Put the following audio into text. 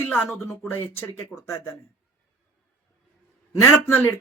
ಇಲ್ಲ ಅನ್ನೋದನ್ನು ಕೂಡ ಎಚ್ಚರಿಕೆ ಕೊಡ್ತಾ ಇದ್ದಾನೆ. ನೆನಪಿನಲ್ಲಿ.